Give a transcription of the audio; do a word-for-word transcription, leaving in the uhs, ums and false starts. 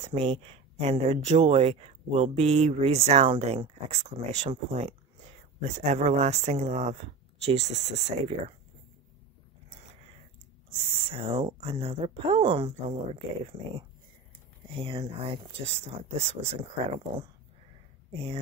Me, and their joy will be resounding, exclamation point. With everlasting love, Jesus the Savior. So another poem the Lord gave me, and I just thought this was incredible. And